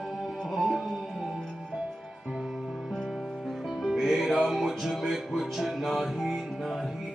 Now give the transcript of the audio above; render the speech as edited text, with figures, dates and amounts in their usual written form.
मेरा मुझ में कुछ नाही नाही.